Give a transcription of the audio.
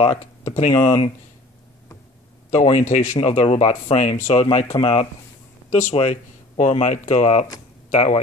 Depending on the orientation of the robot frame. So it might come out this way or it might go out that way.